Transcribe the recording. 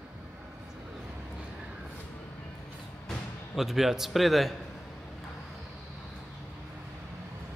Odbijač spredaj.